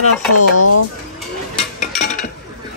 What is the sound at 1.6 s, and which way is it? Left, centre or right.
Mechanisms, left.